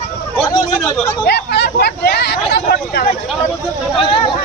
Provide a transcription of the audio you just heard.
Vote দেবোই না। এ পাড়ার vote দেয়া, একটা ভোট যাবে না।